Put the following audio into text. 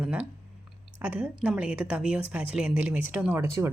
അത് നമ്മൾ ഏത് തവിയോ സ്പാച്ചിലോ എന്തെങ്കിലും വെച്ചിട്ട് ഒന്ന് ഉടച്ചു.